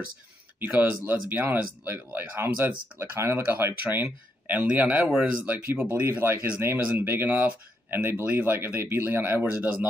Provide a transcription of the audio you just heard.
Because let's be honest, like Khamzat's like kind of like a hype train, and Leon Edwards, like people believe like his name isn't big enough, and they believe like if they beat Leon Edwards, it does